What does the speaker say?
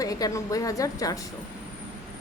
91,400।